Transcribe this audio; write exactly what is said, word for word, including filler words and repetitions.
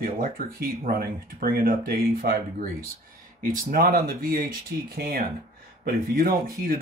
The electric heat running to bring it up to eighty-five degrees. It's not on the V H T can, but if you don't heat it